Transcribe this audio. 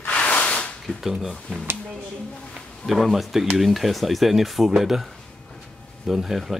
Ketone. That one must take urine test. Is there any full bladder? Don't have, right?